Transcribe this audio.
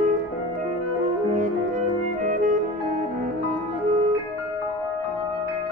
(no speech)